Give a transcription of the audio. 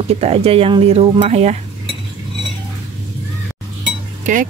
Kita aja yang di rumah ya. Oke,